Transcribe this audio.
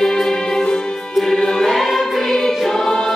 Through every joy.